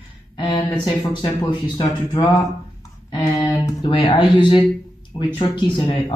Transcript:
And let's say, for example, if you start to draw, and the way I use it with Shortkeys that I